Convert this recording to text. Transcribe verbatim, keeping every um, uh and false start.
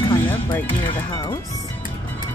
Kind of right near the house.